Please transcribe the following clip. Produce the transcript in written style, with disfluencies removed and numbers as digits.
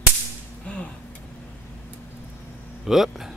Whoop.